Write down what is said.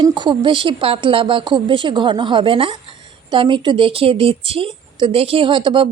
খুব বেশি পাতলা বা খুব বেশি ঘন হবে না। তো আমি একটু দেখিয়ে দিচ্ছি। তো দেখেই হয়তো বা।